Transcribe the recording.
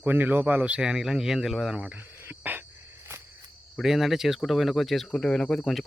కొన్ని లోపాలు వస్తాయని ఇలా ఏం తెలియదు అనమాట. ఇప్పుడు ఏంటంటే చేసుకుంటూ పోయిన కొద్దీ కొంచెం.